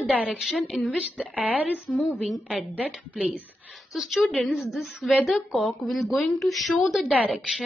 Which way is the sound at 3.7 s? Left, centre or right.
Centre.